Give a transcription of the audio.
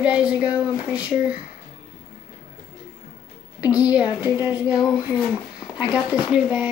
Days ago, I'm pretty sure. Yeah, 2 days ago, and I got this new bag.